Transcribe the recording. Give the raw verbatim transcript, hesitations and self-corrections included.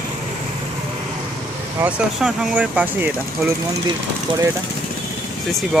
ভারত সেবাশ্রম সংঘের পাশেই এটা হলুদ মন্দির পরে এটা শ্রী শ্রী।